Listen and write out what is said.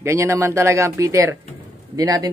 Ganyan naman talaga ang Peter. Hindi natin